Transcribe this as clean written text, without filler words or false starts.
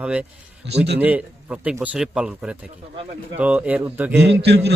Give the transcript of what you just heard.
ভাবে ওই দিনে প্রত্যেক বছরই পালন করে থাকি। তো এর উদ্যোগে।